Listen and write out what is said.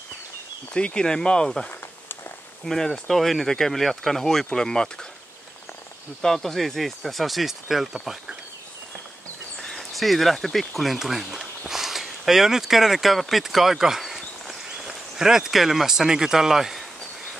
Mutta ikinä ei malta. Kun menee tästä ohi, niin tekee mieli jatkaa huipulle matka. Mutta tää on tosi siisti, tässä on siisti telttapaikka. Siitä lähti pikkulintu lentoon. Ei oo nyt kerennyt käydä pitkä aika retkeilemässä niin kuin tällainen.